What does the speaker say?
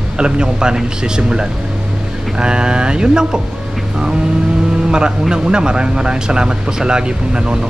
Alam niyo kung paano yung sisimulan. Yun lang po. Unang-una, maraming maraming salamat po sa lagi pong nanonood.